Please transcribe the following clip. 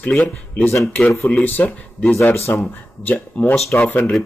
Clear? Listen carefully, sir. These are some most often